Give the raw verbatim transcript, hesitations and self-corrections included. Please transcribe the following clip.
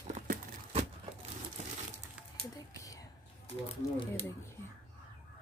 ये देखिए, ये देखिए।